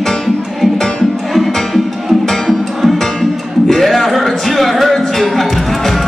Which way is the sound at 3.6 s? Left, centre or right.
Centre.